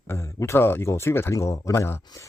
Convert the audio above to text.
울트라 이거 swivel 달린 거 얼마냐.